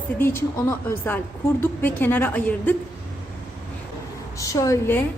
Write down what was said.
İstediği için ona özel kurduk ve kenara ayırdık. Şöyle.